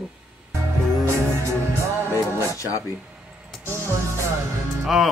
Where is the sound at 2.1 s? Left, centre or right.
Left.